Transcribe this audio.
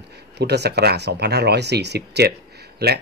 พุทธศักราช 2547 และ